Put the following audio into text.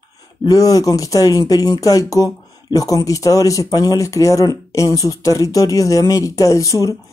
Luego de conquistar el Imperio Incaico, los conquistadores españoles crearon en sus territorios de América del Sur